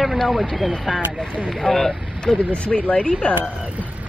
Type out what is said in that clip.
Never know what you're going to find. I think, oh, look at the sweet ladybug.